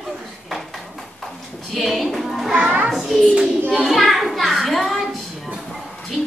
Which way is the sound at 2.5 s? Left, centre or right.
Right.